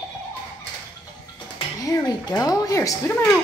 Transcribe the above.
Here we go. Here, scoot them out.